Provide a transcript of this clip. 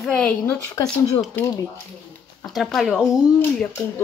Véi, notificação de YouTube atrapalhou. Olha, com